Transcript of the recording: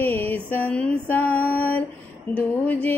संसार। दूजे।